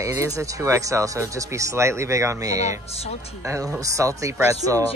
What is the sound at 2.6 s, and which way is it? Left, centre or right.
Speech, centre.